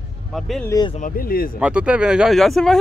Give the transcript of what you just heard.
Uma beleza, uma beleza. Mas tô até vendo, já já você vai.